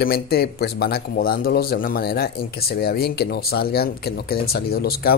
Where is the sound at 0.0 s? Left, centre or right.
Left.